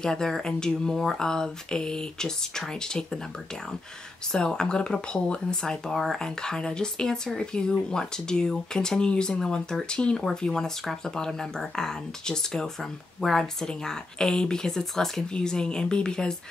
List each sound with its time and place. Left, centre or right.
0.0 s speech: centre
4.3 s speech: centre